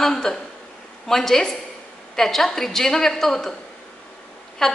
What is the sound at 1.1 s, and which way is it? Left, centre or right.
A woman's voice, centre.